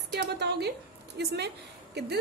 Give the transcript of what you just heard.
क्या बताओगे इसमें कि?